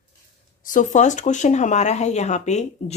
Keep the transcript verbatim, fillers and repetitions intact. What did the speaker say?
So first question हमारा है यहाँ पे।